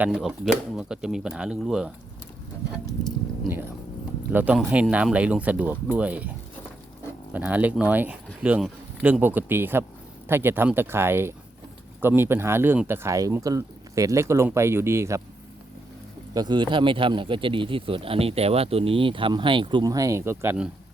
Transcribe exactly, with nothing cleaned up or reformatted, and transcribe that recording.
กันออกเยอะมันก็จะมีปัญหาเรื่องรั่ว เนี่ย เราต้องให้น้ำไหลลงสะดวกด้วย ปัญหาเล็กน้อยเรื่องเรื่องปกติครับ ถ้าจะทำตะข่าย ก็มีปัญหาเรื่องตะข่ายมันก็เศษเล็กก็ลงไปอยู่ดีครับ ก็คือถ้าไม่ทำเนี่ยก็จะดีที่สุด อันนี้แต่ว่าตัวนี้ทำให้คลุมให้ก็กัน